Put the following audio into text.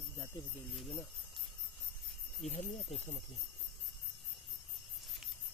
जाते हुए लेबे ना, इधर नहीं आते, टेंशन मत ले।